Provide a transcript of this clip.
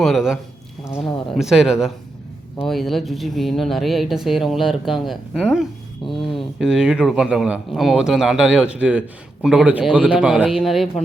வராதா? அதெல்லாம் வராது. மிஸ் ஆயிராதா? ஓ, இதெல்லாம் ஜுஜிபி. இன்னும் நிறைய ஐட்டம் செய்கிறவங்களாம் இருக்காங்க. ம். இது யூடியூப் பண்ணுறவங்களா? ஆமாம், ஒருத்தவங்க அந்த அண்டாலையே வச்சுட்டு குண்டை கூட வச்சு உட்காந்துட்டு இருப்பாங்களே. நிறைய நிறைய.